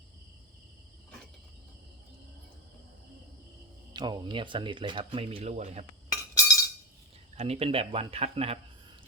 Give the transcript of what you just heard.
โอ้เงียบสนิทเลยครับ ไม่มีรั่วเลยครับ อันนี้เป็นแบบ one touch นะครับ